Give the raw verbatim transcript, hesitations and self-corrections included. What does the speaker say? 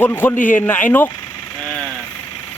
คนคนที่เห็นนะไอ้นก อ่า